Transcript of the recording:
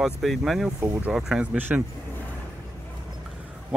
5-speed manual, four-wheel drive transmission.